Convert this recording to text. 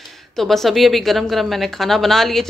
तो बस अभी अभी गरम गरम मैंने खाना बना लिए।